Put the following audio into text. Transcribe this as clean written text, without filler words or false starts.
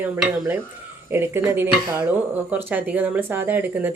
നമ്മൾ എടുക്കുന്നതിനേക്കാളും കുറച്ചധികം നമ്മൾ സാധാ എടുക്കുന്ന.